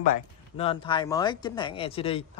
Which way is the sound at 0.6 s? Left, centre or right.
Centre.